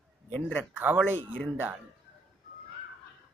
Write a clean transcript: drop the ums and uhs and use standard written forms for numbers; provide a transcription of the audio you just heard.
என்ற கவலை இருந்தால்.